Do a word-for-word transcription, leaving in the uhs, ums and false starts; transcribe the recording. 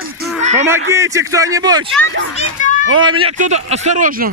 Помогите кто-нибудь! О, меня кто-то... Осторожно!